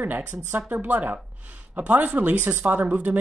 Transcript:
Necks and suck their blood out. Upon his release, his father moved him